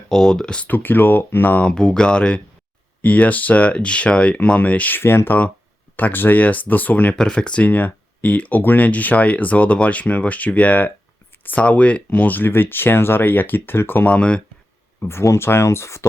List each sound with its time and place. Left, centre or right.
0.1 s speech: centre
0.6 s speech: left
1.6 s speech: centre
3.0 s speech: left
4.9 s speech: left
6.4 s speech: left
7.2 s speech: centre; by 12.5 s left
12.5 s speech: left
14.1 s speech: left
15.0 s speech: left
15.4 s speech: left